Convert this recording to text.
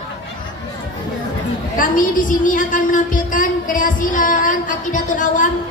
Kami di sini akan menampilkan kreasi lalahan Aqidatul Awam.